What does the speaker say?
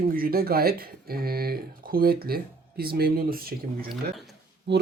Gücü de gayet kuvvetli. Biz memnunuz çekim gücünden.